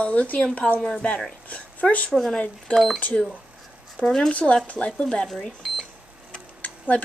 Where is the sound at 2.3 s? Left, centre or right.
Left.